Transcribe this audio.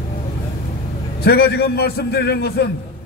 제가 지금 말씀드리는 것은